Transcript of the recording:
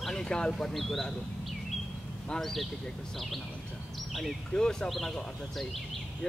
अनिकाल पर्ने कुराहरू मानिसले देखेको सपना हुन्छ। अनि त्यो सपनाको अर्थ चाहिँ।